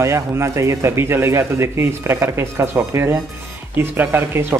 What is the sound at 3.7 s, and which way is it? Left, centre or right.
Speech, right.